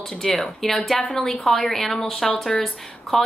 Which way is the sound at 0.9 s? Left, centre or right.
Left.